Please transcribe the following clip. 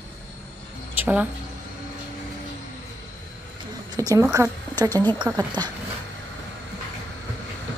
Cho lắm. Phải chỉ mất cho chẳng hiện có cả ta.